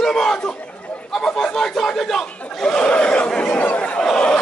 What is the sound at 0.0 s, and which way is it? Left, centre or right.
Chatter, centre.